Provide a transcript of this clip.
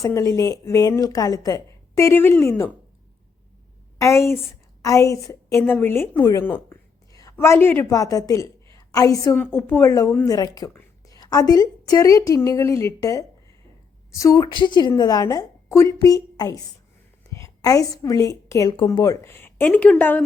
മാസങ്ങളിലെ വേനൽക്കാലത്ത് തെരുവിൽ നിന്നും ഐസ് ഐസ് എന്ന വിളി മുഴങ്ങും. വലിയൊരു പാത്രത്തിൽ ഐസും ഉപ്പുവെള്ളവും നിറയ്ക്കും. അതിൽ ചെറിയ ടിന്നുകളിലിട്ട് സൂക്ഷിച്ചിരുന്നതാണ് കുൽപ്പി ഐസ്. ഐസ് വിളി കേൾക്കുമ്പോൾ എനിക്കുണ്ടാകുന്ന.